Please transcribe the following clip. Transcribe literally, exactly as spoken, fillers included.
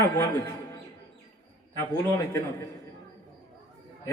Bol gojje. Ta ফুল হল ইতে নতে।